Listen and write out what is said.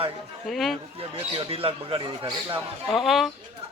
રૂપિયા 2 થી 2.5 લાખ બગાડી નાખ્યા. કેટલા આમાં? હા.